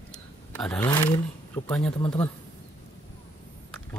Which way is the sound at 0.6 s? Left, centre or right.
Centre.